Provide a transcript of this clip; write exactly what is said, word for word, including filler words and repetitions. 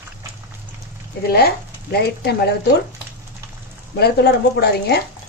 இதில் லைட்டாக மிளகுத்தூள், மிளகுத்தூளாக ரொம்ப போடாதீங்க.